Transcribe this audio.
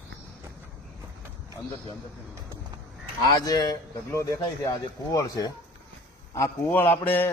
અંદરથી. આ જે ઢગલો દેખાય છે, આ જે કુવળ છે, આ કુવળ આપણે.